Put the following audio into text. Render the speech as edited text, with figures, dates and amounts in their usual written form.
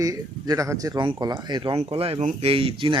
যেটা হচ্ছে রং কলা, এই রং কলা এবং এই জিনা।